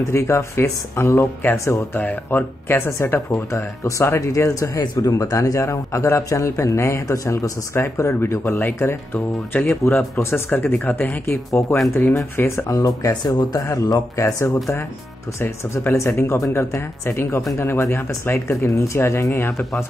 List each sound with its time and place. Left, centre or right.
0.0 s speech: left
13.2 s speech: left
14.2 s speech: left
15.9 s speech: left